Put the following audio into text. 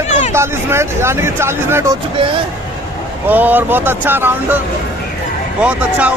39 minute यानी कि 40 minute हो चुके हैं और बहुत अच्छा राउंड, बहुत अच्छा।